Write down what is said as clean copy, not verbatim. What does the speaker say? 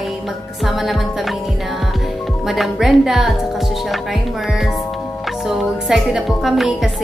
Magkasama naman kami ni na Madam Brenda at saka Social Crimers. So, excited na po kami kasi